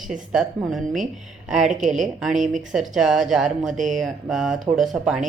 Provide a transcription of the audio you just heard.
शिजतात म्हणून मी ॲड केले आणि मिक्सरच्या जारमध्ये थोडंसं पाणी.